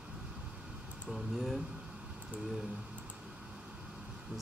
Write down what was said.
From here to here.